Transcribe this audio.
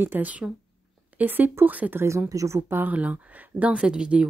Et c'est pour cette raison que je vous parle dans cette vidéo.